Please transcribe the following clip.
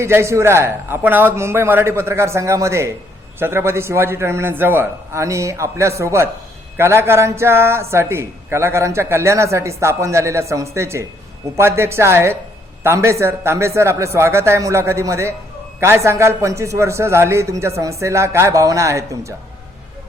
जय शिवराय. आपण आहोत मुंबई मराठी पत्रकार संघामध्ये छत्रपती शिवाजी टर्मिनस जवळ आणि आपल्यासोबत कलाकारांच्या कल्याणासाठी स्थापन झालेल्या संस्थेचे उपाध्यक्ष आहेत तांबे सर. तांबे सर, आपलं स्वागत आहे मुलाखतीमध्ये. काय सांगाल, 25 वर्ष झाली तुमच्या संस्थेला, काय भावना आहेत तुमच्या?